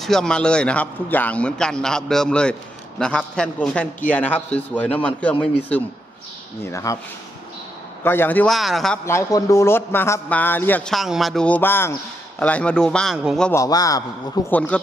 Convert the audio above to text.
เชื่อมมาเลยนะครับ ทุกอย่างเหมือนกันนะครับ เดิมเลยนะครับ แท่นกงแท่นเกียร์นะครับ สวยๆน้ำมันเครื่องไม่มีซึม นี่นะครับ ก็อย่างที่ว่านะครับ หลายคนดูรถมาครับ มาเรียกช่างมาดูบ้าง อะไรมาดูบ้าง ผมก็บอกว่าทุกคนก็